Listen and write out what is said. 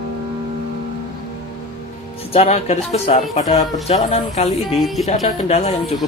Secara garis besar, pada perjalanan kali ini tidak ada kendala yang cukup.